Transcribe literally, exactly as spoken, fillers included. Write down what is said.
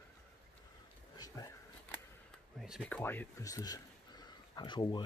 We need to be quiet because there's actual work.